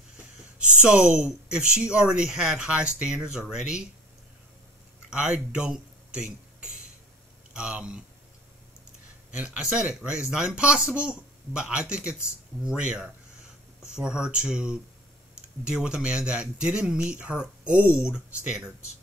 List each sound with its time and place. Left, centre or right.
0.8 s speech: centre
5.1 s speech: centre
7.5 s speech: centre
9.6 s speech: centre